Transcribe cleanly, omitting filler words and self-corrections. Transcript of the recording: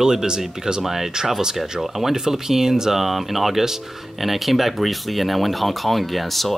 Really busy because of my travel schedule. I went to Philippines in August, and I came back briefly, and I went to Hong Kong again. So